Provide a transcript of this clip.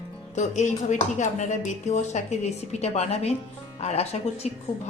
তো এইভাবে ঠিক আপনারা বেথুয়া শাকের রেসিপিটা বানাবেন, আর আশা করছি খুব।